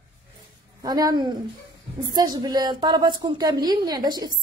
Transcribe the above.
أنا نستجب لطلباتكم كاملين. اللي عندها شي.